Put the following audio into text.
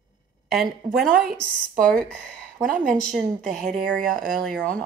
And when I mentioned the head area earlier on,